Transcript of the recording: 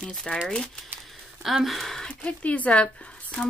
Diary. I picked these up.